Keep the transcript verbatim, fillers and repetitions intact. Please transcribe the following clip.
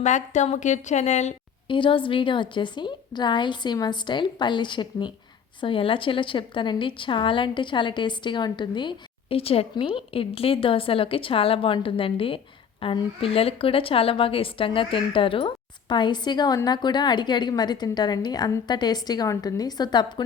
Back to cute channel. ఈరోజు video వచ్చేసి Rayalaseema style పల్లి చట్నీ. సో ఎలా చేయాలో చెప్తానండి. చాలా అంటే చాలా టేస్టీగా ఉంటుంది. ఈ చట్నీ ఇడ్లీ దోశలోకి చాలా బాగుంటుందండి. అండ్ పిల్లలకి కూడా చాలా బాగా ఇష్టంగా తింటారు. స్పైసీగా ఉన్నా కూడా అడిగి అడిగి మరీ తింటారండి, అంత టేస్టీగా ఉంటుంది. సో తప్పకుండా.